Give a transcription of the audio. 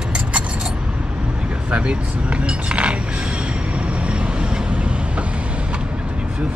You got 5/8 on that tanks. Got the new fuel.